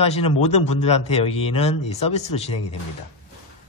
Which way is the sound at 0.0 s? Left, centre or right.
Centre.